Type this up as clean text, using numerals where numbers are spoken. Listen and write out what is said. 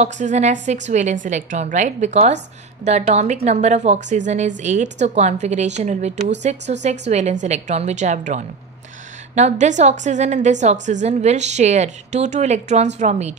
Oxygen has 6 valence electron, right? Because the atomic number of oxygen is 8, so configuration will be 2, 6, so 6 valence electron which I have drawn. Now this oxygen and this oxygen will share 2 2 electrons from each.